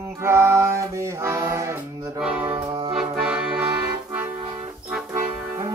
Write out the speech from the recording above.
Cry behind the door.